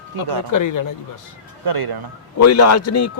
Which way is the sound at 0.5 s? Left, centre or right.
Left.